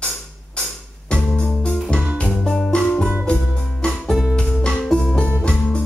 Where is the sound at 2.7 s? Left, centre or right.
Centre.